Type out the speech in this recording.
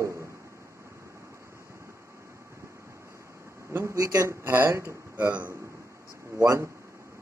Now we can add one.